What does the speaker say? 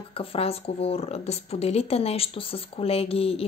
Някакъв разговор, да споделите нещо с колеги.